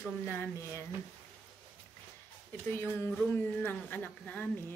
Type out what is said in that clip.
Room namin. Ito yung room ng anak namin.